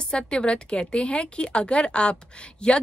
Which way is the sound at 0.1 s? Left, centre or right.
Left.